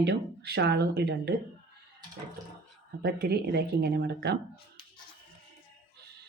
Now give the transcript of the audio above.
ഷാളും ഇടുന്നുണ്ട്. അപ്പോൾ ഇത്തിരി ഇതാക്കി ഇങ്ങനെ മടക്കാം.